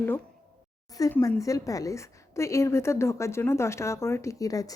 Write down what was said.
হলো আসিফ মঞ্জিল প্যালেস। তো এর ভেতর ঢোকার জন্য 10 টাকা করে টিকিট আছে।